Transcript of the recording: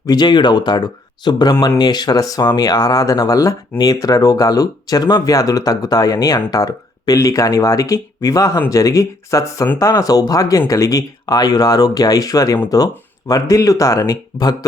విజయుడవుతాడు. సుబ్రహ్మణ్యేశ్వర స్వామి ఆరాధన వల్ల నేత్ర రోగాలు, చర్మ వ్యాధులు తగ్గుతాయని అంటారు. పెళ్లి కాని వారికి వివాహం జరిగి సత్సంతాన సౌభాగ్యం కలిగి ఆయురారోగ్య ఐశ్వర్యముతో వర్ధిల్లుతారని భక్తులు.